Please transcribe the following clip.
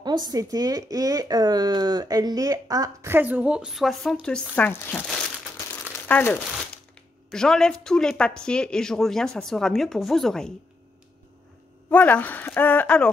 11 CT et elle est à 13,65 €. Alors, j'enlève tous les papiers et je reviens, ça sera mieux pour vos oreilles. Voilà, alors.